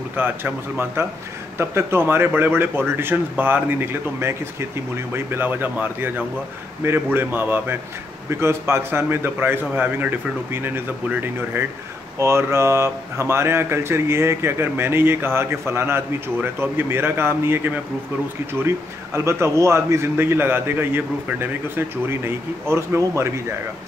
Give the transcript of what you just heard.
था, अच्छा मुसलमान था, तब तक तो हमारे बड़े बड़े पॉलिटिशियंस बाहर नहीं निकले, तो मैं किस खेत की मूली हूँ भाई, बिला वजह मार दिया जाऊँगा, मेरे बूढ़े माँ बाप हैं। Because Pakistan में the price of having a different opinion is a bullet in your head। और हमारे यहाँ कल्चर ये है कि अगर मैंने ये कहा कि फ़लाना आदमी चोर है, तो अब ये मेरा काम नहीं है कि मैं प्रूव करूँ उसकी चोरी, अलबत्ता वो आदमी ज़िंदगी लगा देगा ये प्रूव करने में कि उसने चोरी नहीं की, और उसमें वो मर भी जाएगा।